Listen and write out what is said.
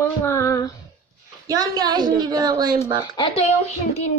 Mga Yan guys, hindi na ako yung back. Ito yung hindi.